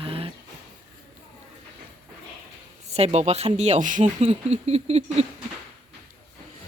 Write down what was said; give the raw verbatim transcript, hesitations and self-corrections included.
ใส่บอกว่าคันเดียว.